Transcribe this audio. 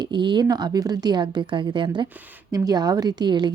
ಏನು ಅಭಿವೃದ್ಧಿ ಆಗಬೇಕಾಗಿದೆ, ಅಂದರೆ ನಿಮಗೆ ಯಾವ ರೀತಿ ಏಳಿಗೆ.